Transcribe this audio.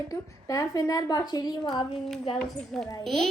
Ben Fenerbahçeliyim, abim Galatasaraylı.